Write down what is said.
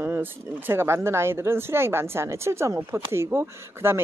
제가 만든 아이들은 수량이 많지 않아요. 7.5포트이고 그 다음에.